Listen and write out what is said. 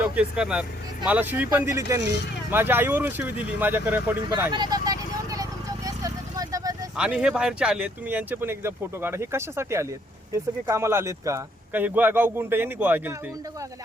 केस करणार. मला शिवी पण दिली त्यांनी, माझ्या आईवरून शिवी दिली, माझ्याकडे रेकॉर्डिंग पण आहे. आम्हाला दमदाटी देऊन गेले, तुमच्या केस करतो तुम्हाला जबरदस्ती. आणि हे बाहेरचे आले, तुम्ही यांचे पण एकदा फोटो काढा. हे कशासाठी आलेत? हे सगळे कामाला आलेत का? का हे गोवा गाव गुंड यांनी गोवा गेलते? गुंड गोळा केले.